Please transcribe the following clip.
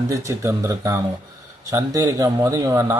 சந்திச்சுட்டு இருந்திருக்கானோ. சந்திக்கும் போது இவன்.